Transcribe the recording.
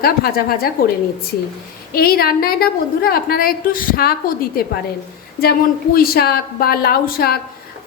ভাজা ভাজা করে নিচ্ছি। এই রান্নায় না বন্ধুরা আপনারা একটু শাকও দিতে পারেন, যেমন পুঁই শাক বা লাউ শাক।